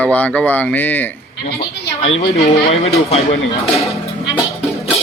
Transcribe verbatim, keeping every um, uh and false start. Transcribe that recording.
วางก็วางนี่ อันนี้ก็อย่าวาง อันนี้ไว้ดูไว้ไว้ดูไฟเบอร์หนึ่งครับ อันนี้